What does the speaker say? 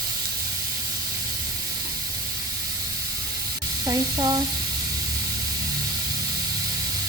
Soy sauce.